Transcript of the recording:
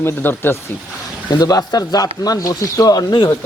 মধ্যে ধরতে আসছি, কিন্তু বাচ্চার জাতমান বৈশিষ্ট্য অন্যই হয়তো।